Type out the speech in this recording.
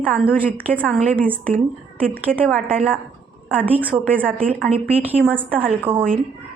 तांदूळ जितके चांगले भिजतील तितके ते वाटायला अधिक सोपे जातील आणि पीठही मस्त हलकं होईल.